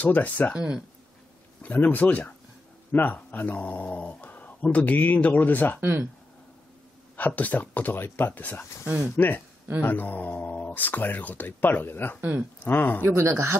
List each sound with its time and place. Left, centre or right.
0.0 s speech: left
0.6 s speech: centre
1.6 s speech: left
5.8 s speech: right
7.2 s speech: left
13.3 s speech: right